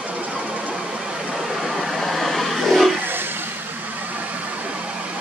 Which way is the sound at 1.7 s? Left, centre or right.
Centre.